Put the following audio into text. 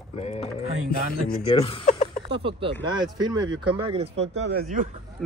Man. I ain't got nothing. Let me get him. Not fucked up. Nah, it's firme. If you come back and it's fucked up, that's you.